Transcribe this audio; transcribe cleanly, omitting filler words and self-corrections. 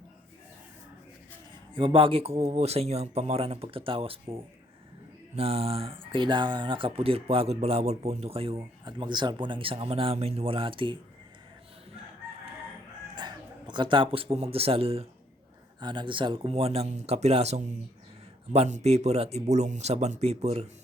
Ibabahagi ko po sa inyo ang pamaraan ng pagtatawas po na kailangan nakapudir pagod balabal pondo kayo at magdasal po ng isang Ama Namin, Luwalhati. Pagkatapos po magdasal, nagdasal, kumuha ng kapirasong bond paper at ibulong sa bond paper.